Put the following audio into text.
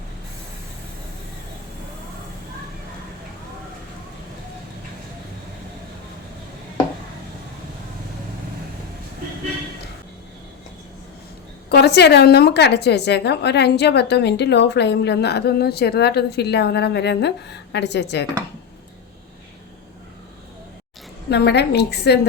കുറച്ച് നേരം നമുക്ക് അടച്ചു വെച്ചേക്കാം. ഒരു 5-10 മിനിറ്റ് ലോ ഫ്ലെയിമിലൊന്ന് അതൊന്ന് ചെറുതായിട്ടൊന്ന് ഫില്ലാവുന്നിടം വരെ ഒന്ന് അടച്ചു വെച്ചേക്കാം. നമ്മുടെ മിക്സ്.